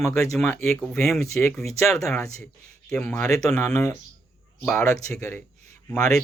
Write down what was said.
મગજમાં એક વહેમ છે, એક વિચારધારણા છે કે મારે તો નાનો બાળક છે ઘરે, મારે.